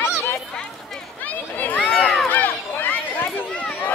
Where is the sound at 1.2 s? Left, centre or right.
Left.